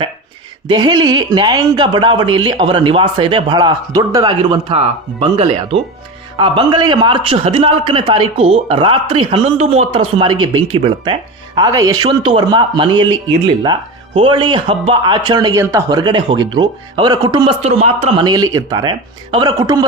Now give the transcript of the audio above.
ದೆಹಲಿ ನ್ಯಾಯಾಂಗ ಬಡಾವಣೆಯಲ್ಲಿ ಅವರ ನಿವಾಸ ಇದೆ. ಬಹಳ ದೊಡ್ಡದಾಗಿರುವಂತಹ ಬಂಗಲೆ ಅದು. ಆ ಬಂಗಲೆಗೆ ಮಾರ್ಚ್ 14ನೇ ತಾರೀಕು ರಾತ್ರಿ 11:30 ಸುಮಾರಿಗೆ ಬೆಂಕಿ ಬೀಳುತ್ತೆ. ಆಗ ಯಶವಂತ ವರ್ಮ ಮನೆಯಲ್ಲಿ ಇರಲಿಲ್ಲ. ಹೋಳಿ ಹಬ್ಬ ಆಚರಣೆಗೆ ಅಂತ ಹೊರಗಡೆ ಹೋಗಿದ್ರು. ಅವರ ಕುಟುಂಬಸ್ಥರು ಮಾತ್ರ ಮನೆಯಲ್ಲಿ ಇರ್ತಾರೆ. ಅವರ ಕುಟುಂಬ.